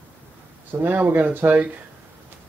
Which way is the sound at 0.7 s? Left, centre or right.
Right.